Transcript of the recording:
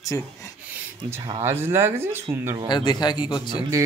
ঝাঁজ লাগছে, সুন্দর। দেখায় কি করছে।